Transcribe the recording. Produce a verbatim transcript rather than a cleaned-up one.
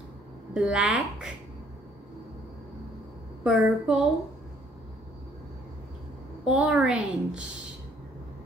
Black, purple, orange.